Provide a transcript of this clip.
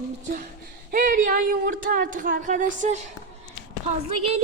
Her yan yumurta artık arkadaşlar. Fazla geliyor.